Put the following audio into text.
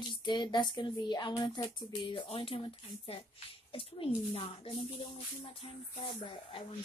Just did. That's gonna be, I want that to be the only time I time set. It's probably not gonna be the only time I time set, but I want.